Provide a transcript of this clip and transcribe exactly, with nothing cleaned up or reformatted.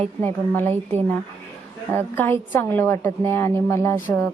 माहीत नाही, पण मला इथे ना काहीच चांगलं वाटत नाही आणि मला असं.